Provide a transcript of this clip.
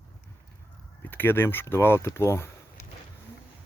Підкидаємо, щоб давало тепло.